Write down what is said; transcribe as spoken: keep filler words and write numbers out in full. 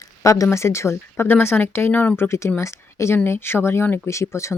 পাবদা মাছের ঝোল। পাবদা মাছ অনেকটাই নরম প্রকৃতির মাছ, এই জন্যে সবারই অনেক বেশি পছন্দ।